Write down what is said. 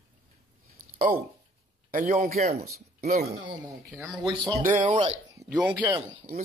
Oh, and you're on cameras. No, I know I'm on camera. We saw. Damn right. You on camera. Let me